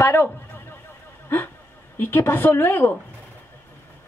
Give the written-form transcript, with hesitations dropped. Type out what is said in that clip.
Paró. ¿Y qué pasó luego?